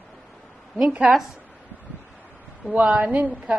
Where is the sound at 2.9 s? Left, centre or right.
Right.